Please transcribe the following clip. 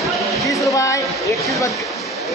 30 रुपये, 31, 32.